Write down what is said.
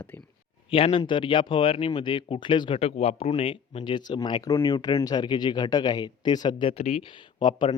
यानंतर या फवारणीमध्ये कुठलेच घटक वापरू नये, म्हणजेच मायक्रोन्यूट्रिएंटसारखे जे घटक आहेत ते सध्या तरी वापरण्यात.